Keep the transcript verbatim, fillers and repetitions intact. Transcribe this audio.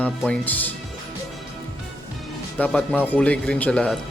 Points. Dapat mga kulay green siya lahat.